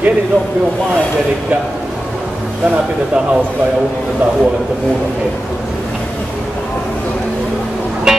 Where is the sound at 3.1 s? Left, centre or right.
Centre.